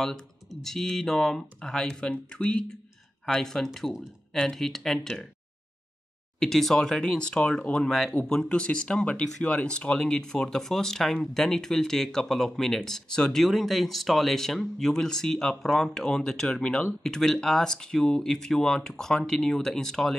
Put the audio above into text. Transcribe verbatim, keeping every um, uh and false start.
GNOME hyphen tweak hyphen tool and hit enter. It is already installed on my Ubuntu system, but if you are installing it for the first time, then it will take a couple of minutes. So during the installation, you will see a prompt on the terminal. It will ask you if you want to continue the installation.